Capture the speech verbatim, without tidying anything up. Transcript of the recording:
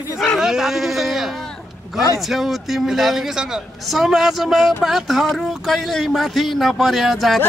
ए गर्छौ तिमीले समाजमा बातहरू कहिल्यै माथि नपर्या जात।